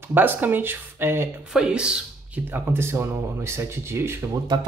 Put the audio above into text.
Basicamente, foi isso que aconteceu nos 7 dias. Eu vou estar